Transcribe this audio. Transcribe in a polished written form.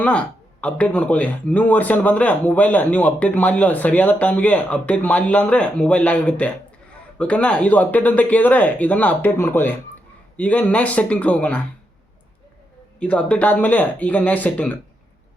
Update ಮಾಡ್ಕೊಳ್ಳಿ. New version ಬಂದರೆ mobile ನೀವು ಅಪ್ಡೇಟ್ ಮಾಡಲಿಲ್ಲ, ಸರಿಯಾದ ಟೈಮಿಗೆ ಅಪ್ಡೇಟ್ ಮಾಡಲಿಲ್ಲ ಅಂದರೆ ಮೊಬೈಲ್ ಲ್ಯಾಗ್ ಆಗುತ್ತೆ, ಓಕೆನಾ? ಇದು ಅಪ್ಡೇಟ್ ಅಂತ ಕೇಳಿದ್ರೆ ಇದನ್ನು ಅಪ್ಡೇಟ್ ಮಾಡ್ಕೊಳ್ಳಿ. ಈಗ ನೆಕ್ಸ್ಟ್ ಸೆಟ್ಟಿಂಗ್ ಹೋಗೋಣ. ಇದು ಅಪ್ಡೇಟ್ ಆದಮೇಲೆ ಈಗ ನೆಕ್ಸ್ಟ್ ಸೆಟ್ಟಿಂಗ್.